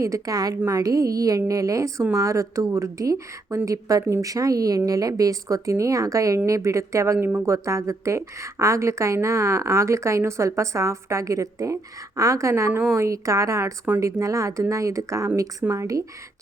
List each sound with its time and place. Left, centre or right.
0.0 s a woman's voice: right